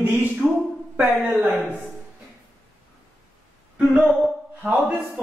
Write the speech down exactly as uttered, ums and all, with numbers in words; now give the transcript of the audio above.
These two parallel lines. To know how this